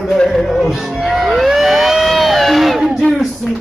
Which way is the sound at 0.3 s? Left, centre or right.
Centre.